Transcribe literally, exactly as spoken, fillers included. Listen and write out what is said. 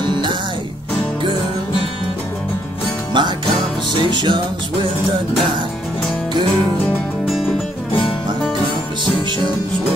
Night girl. My conversations with the night girl. My conversations with